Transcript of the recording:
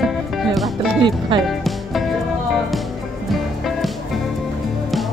Lewat lipai.